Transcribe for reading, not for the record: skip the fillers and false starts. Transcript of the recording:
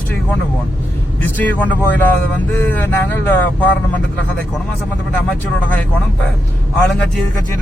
District கொண்டு போகணும். District கொண்டு போயில்லாத வந்து நாங்கள் பாராளுமன்றத்தில் கதைக்கணும், சம்பந்தப்பட்ட அமைச்சரோட கதைக்கணும். இப்போ ஆளுங்கட்சி எதிர்கட்சி.